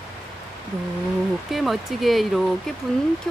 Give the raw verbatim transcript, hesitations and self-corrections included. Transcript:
이렇게 멋지게 이렇게 분.